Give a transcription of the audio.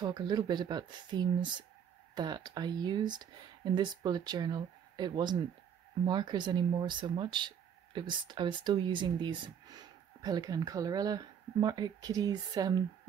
Talk a little bit about the themes that I used in this bullet journal. It wasn't markers anymore so much. I was still using these Pelikan Colorella Kitty's.